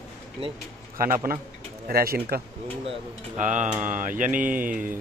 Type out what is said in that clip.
नहीं। खाना अपना रैश इनका। हाँ, यानी।